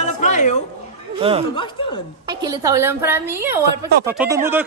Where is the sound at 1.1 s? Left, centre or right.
Centre.